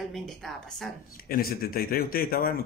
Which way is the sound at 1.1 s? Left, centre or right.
Left.